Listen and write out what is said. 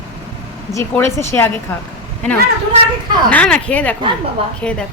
যে করেছে সে আগে খাক। হ্যাঁ না? না, না, খেয়ে দেখো না, খেয়ে দেখো।